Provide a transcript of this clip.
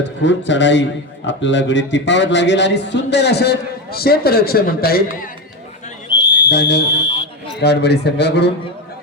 खूप चढाई आपल्याला गडी टिपावत लागेल आणि सुंदर असे क्षेत्ररक्षण म्हणता येईल दांडवाडी संघाकडून.